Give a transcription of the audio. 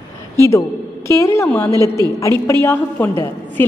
இதோ கேரள மாநிலத்தை அடிப்படையாக கொண்ட சில.